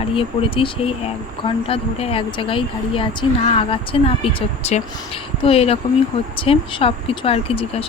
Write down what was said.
দাঁড়িয়ে পড়েছি, সেই 1 ঘন্টা ধরে এক জায়গায় দাঁড়িয়ে আছি, না আগাচ্ছে না পিছোচ্ছে। তো এরকমই হচ্ছে সব কিছু আর কি জিজ্ঞাসা।